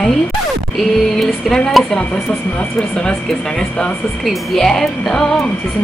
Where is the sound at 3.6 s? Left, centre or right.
Left.